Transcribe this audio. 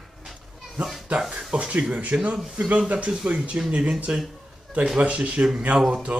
No tak, ostrzygłem się. No wygląda przyzwoicie, mniej więcej tak właśnie się miało to.